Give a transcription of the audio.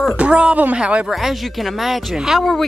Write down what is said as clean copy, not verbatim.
Problem, however, as you can imagine, how are we